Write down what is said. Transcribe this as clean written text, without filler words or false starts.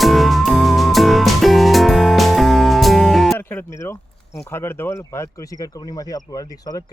નમસ્કાર ખેડૂત મિત્રો, હું ખાગડ ધવલ, ભારત કૃષિ કંપનીમાંથી આપનું હાર્દિક સ્વાગત.